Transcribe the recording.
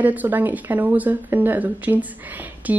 Solange ich keine Hose finde, also Jeans, die